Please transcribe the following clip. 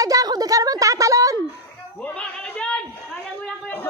Diyan kung di ka naman tatalon. Bumaba ka na dyan! Kaya mo yan, Kuya.